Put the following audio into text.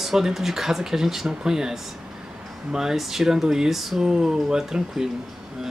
Pessoa dentro de casa que a gente não conhece. Mas tirando isso, é tranquilo.